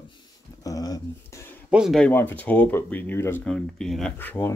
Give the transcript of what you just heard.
Wasn't day one for tour, but we knew there was going to be an extra one.